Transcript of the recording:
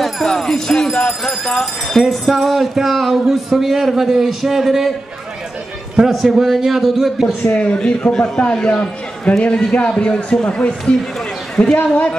14 e stavolta Augusto Minerva deve cedere, però si è guadagnato due, forse Mirko Battaglia, Daniele Di Caprio, insomma questi. Vediamo, ecco.